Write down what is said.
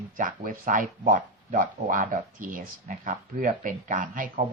จากเว็บไซต์ bot.or.th นะครับเพื่อเป็นการให้ข้อมูล